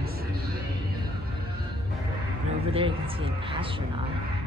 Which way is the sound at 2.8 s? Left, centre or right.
Centre.